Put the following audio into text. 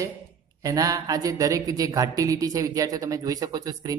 એના આજે દરેક જે ઘાટી લીટી છે વિદ્યાર્થીઓ, તમે જોઈ શકો છો સ્ક્રીન.